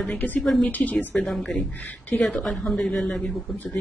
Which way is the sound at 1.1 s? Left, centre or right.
Centre.